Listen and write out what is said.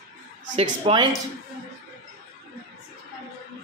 6 point.